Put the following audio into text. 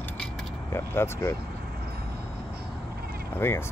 Yep, that's good. I think it's